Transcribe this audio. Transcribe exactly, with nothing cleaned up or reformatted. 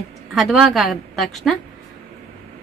ಹದವಾಗಾದ ತಕ್ಷಣ.